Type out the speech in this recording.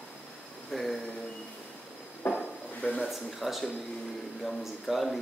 והרבה מהצמיחה שלי, גם מוזיקלית.